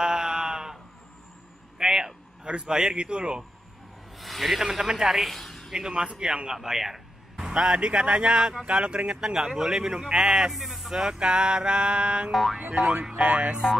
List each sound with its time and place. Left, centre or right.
0.0 s sheep: centre
1.8 s a sound: centre
4.2 s speech: centre
4.6 s speech: centre
5.3 s a sound: centre
5.7 s speech: right
6.6 s speech: centre
10.5 s a sound: centre
10.9 s speech: centre
12.3 s boing: centre
13.1 s speech: right